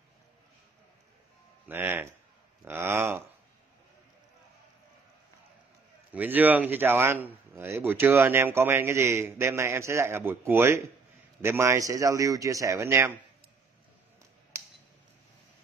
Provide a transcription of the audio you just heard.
Nè, đó. Nguyễn Dương xin chào anh. Đấy, buổi trưa anh em comment cái gì? Đêm nay em sẽ dạy là buổi cuối. Đêm mai sẽ giao lưu chia sẻ với anh em.